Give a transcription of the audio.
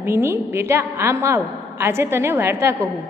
Mini, બેટા, આમ આવ, આજે તને વાર્તા કહું.